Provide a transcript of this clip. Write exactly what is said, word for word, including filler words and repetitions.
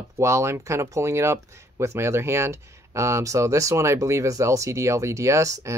While I'm kind of pulling it up with my other hand. Um, so this one I believe is the L C D L V D S, and